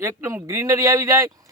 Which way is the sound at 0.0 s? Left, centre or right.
Right.